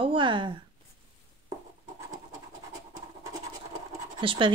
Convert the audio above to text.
Boa! Raspadinha.